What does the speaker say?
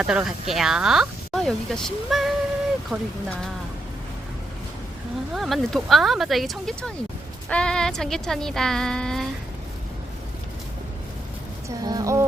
가도록 할게요. 아, 여기가 신발 거리구나. 아, 맞네. 아, 맞아. 이게 청계천이. 와, 청계천이다. 자,